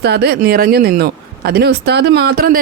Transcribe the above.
ഉസ്താദ് നിറഞ്ഞു നിന്നു. അതിന് ഉസ്താദ് മാത്രം.